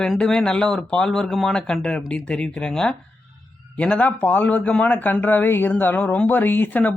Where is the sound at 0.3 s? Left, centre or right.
Centre.